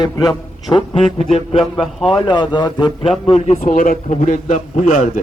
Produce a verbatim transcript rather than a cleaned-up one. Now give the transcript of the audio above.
Deprem çok büyük bir deprem ve hala da deprem bölgesi olarak kabul edilen bu yerde.